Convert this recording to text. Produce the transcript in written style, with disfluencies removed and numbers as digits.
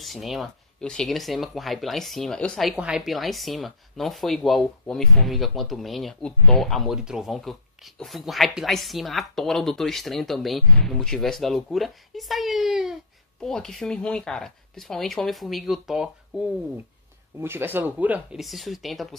Cinema. Eu cheguei no cinema com hype lá em cima. Eu saí com hype lá em cima. Não foi igual o Homem-Formiga Quantumania, o Thor, Amor e Trovão, que eu fui com hype lá em cima. A Tora, o Doutor Estranho também, no Multiverso da Loucura. E saí. Porra, que filme ruim, cara. Principalmente o Homem-Formiga e o Thor. O Multiverso da Loucura, ele se sustenta por